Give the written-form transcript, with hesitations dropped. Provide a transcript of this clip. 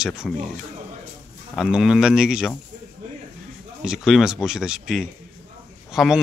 제품이에요. 안 녹는다는 얘기죠. 이제 그림에서 보시다시피 화목.